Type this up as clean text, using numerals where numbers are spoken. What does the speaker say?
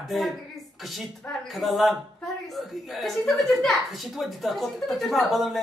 Kashiit, kadalaan. Kashiita ma jirtaa? Kashiit waa jirtaa. Kashiita ma jirtaa? Timaha badan.